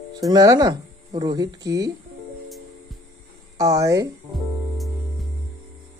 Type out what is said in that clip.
समझ में आ रहा ना? रोहित की आय।